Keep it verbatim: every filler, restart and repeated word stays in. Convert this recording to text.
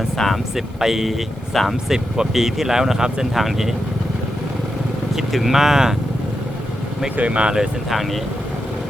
สามสิบปี สามสิบ กว่าปีที่แล้วนะครับ เส้นทางนี้ คิดถึงมาก ไม่เคยมาเลยเส้นทางนี้